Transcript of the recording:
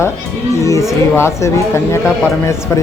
ఈ శ్రీ వాసవి కన్యకా పరమేశ్వరి.